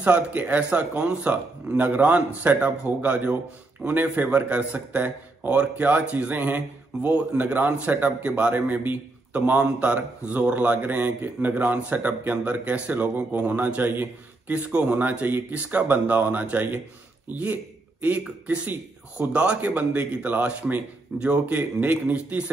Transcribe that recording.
साथ कि ऐसा कौन सा निगरान सेटअप होगा जो उन्हें फेवर कर सकता है और क्या चीज़ें हैं, वो निगरान सेटअप के बारे में भी तमाम तर जोर लग रहे हैं कि निगरान सेटअप के अंदर कैसे लोगों को होना चाहिए, किसको होना चाहिए, किसका बंदा होना चाहिए। ये एक किसी खुदा के बंदे की तलाश में जो कि नेक नीयती से।